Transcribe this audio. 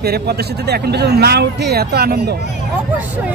পেরে পদ্মা সেতুতে এখন পর্যন্ত না উঠে এত আনন্দ। অবশ্যই।